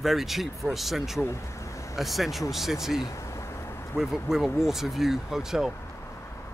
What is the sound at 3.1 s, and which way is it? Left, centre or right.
Vehicle, left.